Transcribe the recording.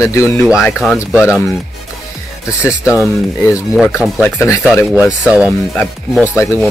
To do new icons, but the system is more complex than I thought it was, so I most likely won't.